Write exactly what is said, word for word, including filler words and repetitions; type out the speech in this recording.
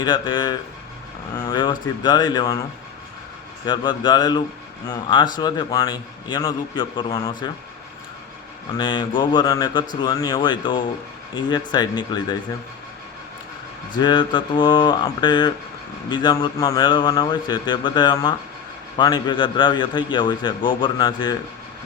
નિરાતે વ્યવસ્થિત ગાળી લેવાનું. ત્યારબાદ ગાળેલું આંશ વધે પાણી, એનો જ ઉપયોગ કરવાનો છે. અને ગોબર અને કચરું અન્ય હોય તો એ એક સાઈડ નીકળી જાય છે. જે તત્વો આપણે બીજામૃતમાં મેળવવાના હોય છે તે બધા આમાં પાણી ભેગા દ્રાવ્ય થઈ ગયા હોય છે. ગોબરના છે.